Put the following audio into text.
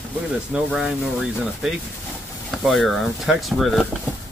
Look at this, no rhyme, no reason. A fake firearm, Tex Ritter.